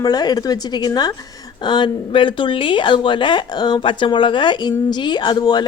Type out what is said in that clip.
നമ്മൾ എടുത്തു വെച്ചിരിക്കുന്ന വെളുത്തുള്ളി, അതുപോലെ പച്ചമുളക്, ഇഞ്ചി, അതുപോലെ.